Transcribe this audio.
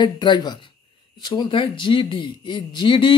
Driver, इसको बोलते हैं GD। ये GD।